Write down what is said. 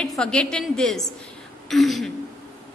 Forgotten this.